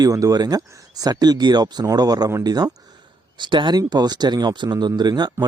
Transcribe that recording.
வந்து வருங்க. சட்டில் கீர் ஆப்ஷனோட வர்ற வண்டி தான். Steering power steering option வந்து வந்துருங்க.